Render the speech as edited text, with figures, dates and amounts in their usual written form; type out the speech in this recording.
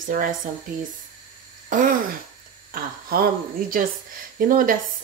The rice and peas, you just, you know, that's